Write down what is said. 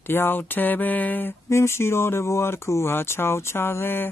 တယောက်တည်းပဲမင်းမရှိတော့တဲ့ဘဝတစ်ခုဟာချောက်ချစေ။